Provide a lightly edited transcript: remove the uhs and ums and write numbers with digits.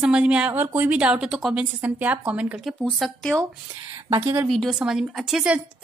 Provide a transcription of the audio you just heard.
समझ में आया और कोई भी डाउट हो तो कमेंट सेक्शन पे आप कमेंट करके पूछ सकते हो। बाकी अगर वीडियो समझ में अच्छे से।